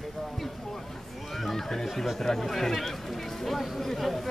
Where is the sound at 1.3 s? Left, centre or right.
Centre.